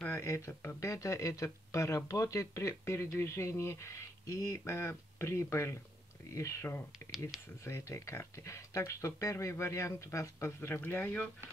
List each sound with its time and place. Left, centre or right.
0.1 s a sound: left
0.5 s speech: left
0.7 s speech: left